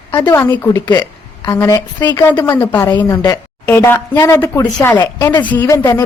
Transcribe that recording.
അത് വാങ്ങി കുടിക്ക്. അങ്ങനെ ശ്രീകാന്തും വന്ന് പറയുന്നുണ്ട്, എടാ ഞാനത് കുടിച്ചാലേ എന്റെ ജീവൻ തന്നെ.